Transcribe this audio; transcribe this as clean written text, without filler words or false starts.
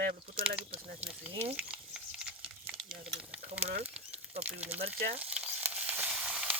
આપણે ફૂટવા લાગી, પછી નાખી દઈશું હિંગ, નાખી દઈશું ખમણ, પપૈયું ને મરચાં.